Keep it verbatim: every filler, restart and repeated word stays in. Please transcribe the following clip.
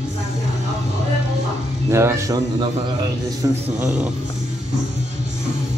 Ja, schon. Und dann, äh, das ist fünfzehn Euro.